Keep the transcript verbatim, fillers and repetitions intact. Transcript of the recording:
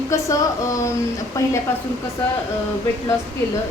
कसं अम, पहिल्यापासून कसं वेट लॉस केलं.